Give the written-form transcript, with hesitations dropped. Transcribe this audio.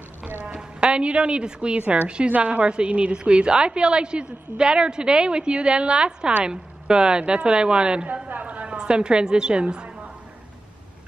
Yeah. And you don't need to squeeze her. She's not a horse that you need to squeeze. I feel like she's better today with you than last time. Good, that's what I wanted. Some transitions.